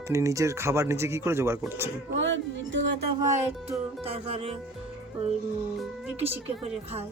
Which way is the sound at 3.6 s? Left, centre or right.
Centre.